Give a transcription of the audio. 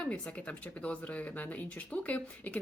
І всякі там ще підозри на інші штуки, які.